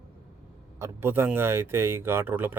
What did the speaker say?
అద్భుతంగా అయితే ఈ ఘాట్ రోడ్లో.